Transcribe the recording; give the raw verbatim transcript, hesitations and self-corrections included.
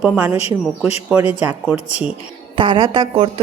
মানুষের মুখোশ পরে যা করছি, তারা তা করত।